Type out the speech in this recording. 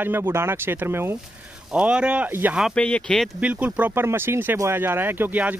आज मैं बुढ़ाना क्षेत्र में हूँ और यहाँ पे ये खेत बिल्कुल प्रॉपर मशीन से बोया जा रहा है, क्योंकि आज।